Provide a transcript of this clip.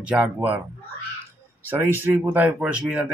Jaguar. Sa race 3 po tayo, first win natin.